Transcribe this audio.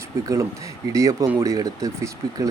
പിക്കിളും ഇടിയപ്പം കൂടി എടുത്ത് fish pickle.